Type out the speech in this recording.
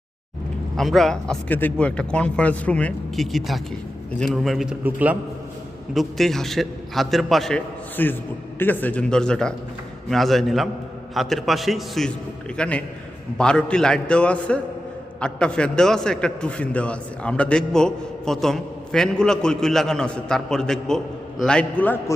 আমরা আজকে দেখব একটা কনফারেন্স রুমে কি কি থাকে। এই জন্য রুমের ভিতর ঢুকলাম, ঢুকতেই হাতের পাশে সুইচ বোর্ড, ঠিক আছে? এই জন্য দরজাটা আমি আজায় নিলাম, হাতের পাশেই সুইচ বোর্ড। এখানে 12টি লাইট দেওয়া আছে, 8টা ফ্যান দেওয়া আছে, একটা টুফিন দেওয়া আছে। আমরা দেখব প্রথম ফ্যানগুলো কই কই লাগানো আছে, তারপর দেখব লাইটগুলা কই।